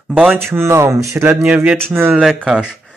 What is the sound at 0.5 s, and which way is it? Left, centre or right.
Speech, right.